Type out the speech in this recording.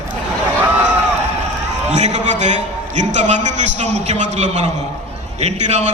లేకపోతే ఇంతమందిని చూసినాం ముఖ్యమంత్రులు మనము. ఎన్టీ రామారావు.